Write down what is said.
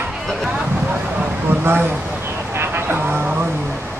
អរគុណហើយ។ អើយ។